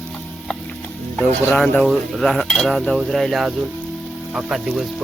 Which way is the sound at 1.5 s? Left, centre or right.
Centre.